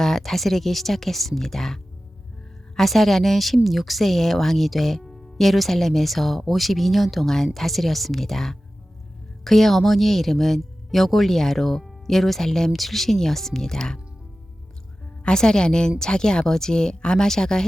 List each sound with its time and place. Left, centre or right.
0.0 s speech: centre
15.2 s speech: centre